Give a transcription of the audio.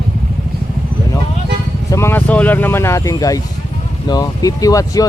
Yan, no? Sa mga solar naman natin guys, no, 50 watts yun.